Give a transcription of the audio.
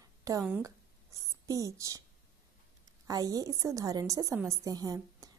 tongue, speech. आइए इस उदाहरण से समझते हैं।